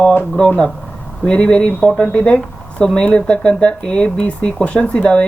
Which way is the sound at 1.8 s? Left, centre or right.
Centre.